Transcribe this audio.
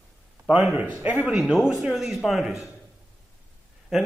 Boundaries. Everybody knows there are these boundaries. And